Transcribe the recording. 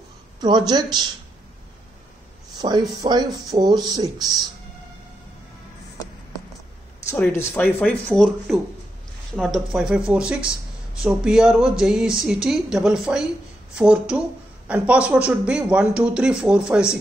Project 5546. Sorry, it is 5542. So not the 5546. So PROJECT 5542, and password should be 123456.